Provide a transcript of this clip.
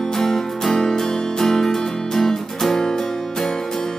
(no speech)